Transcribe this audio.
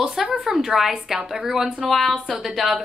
I suffer from dry scalp every once in a while, so the Dove